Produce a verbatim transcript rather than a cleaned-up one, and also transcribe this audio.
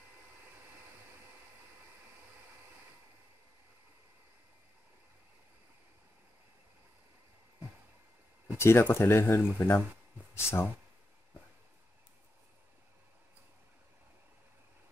Thậm chí là có thể lên hơn một phẩy năm, một phẩy sáu.